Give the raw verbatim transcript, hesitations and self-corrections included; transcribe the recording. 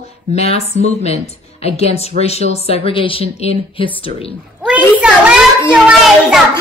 mass movement against racial segregation in history. We salute you, Rosa.